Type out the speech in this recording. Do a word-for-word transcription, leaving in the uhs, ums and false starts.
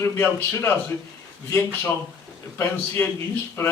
Miał trzy razy większą pensję niż